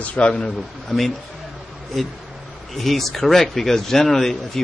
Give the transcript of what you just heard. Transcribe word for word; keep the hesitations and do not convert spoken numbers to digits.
Raganuga. I mean, it, he's correct because generally, if you